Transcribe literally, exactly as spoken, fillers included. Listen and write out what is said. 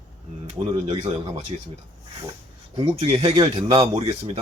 음, 오늘은 여기서 영상 마치겠습니다. 뭐 궁금증이 해결됐나 모르겠습니다.